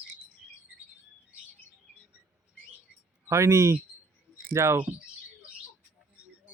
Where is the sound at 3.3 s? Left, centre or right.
Right.